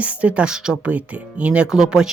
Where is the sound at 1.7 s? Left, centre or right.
Centre.